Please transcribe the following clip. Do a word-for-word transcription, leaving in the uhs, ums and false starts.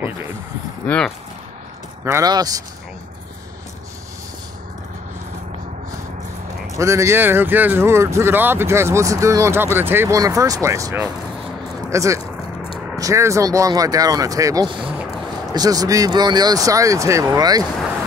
We did. Yeah. Not us. No. But then again, who cares who took it off, because what's it doing on top of the table in the first place? Yeah. That's it. Chairs don't belong like that on a table. No. It's supposed to be on the other side of the table, right?